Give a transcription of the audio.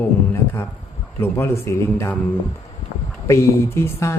องค์นะครับ หลวงพ่อฤาษีลิงดำ ปีที่สร้าง